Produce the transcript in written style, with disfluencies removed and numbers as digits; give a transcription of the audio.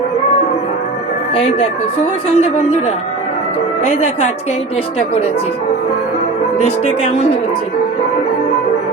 এই দেখো, শুভ সন্ধ্যে বন্ধুরা। এই দেখো, আজকে এই ড্রেসটা পরেছি। ড্রেসটা কেমন হয়েছে?